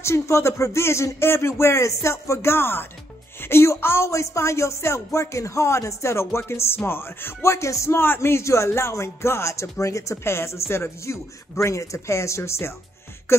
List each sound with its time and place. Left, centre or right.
0.0 s speech: left